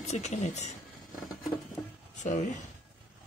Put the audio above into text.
Taking it. Sorry.